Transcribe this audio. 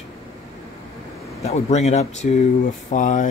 That would bring it up to a 5.